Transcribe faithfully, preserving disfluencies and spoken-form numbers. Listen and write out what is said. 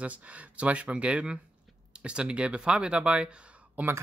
Zum Beispiel beim Gelben ist dann die gelbe Farbe dabei und man kann